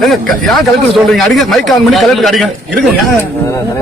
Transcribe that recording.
ஏன் கலெக்டர் சொல்றீங்க? அடிங்க, மைக் ஆன் பண்ணி கலெக்டர் அடிங்க. இருங்க, ஏன்?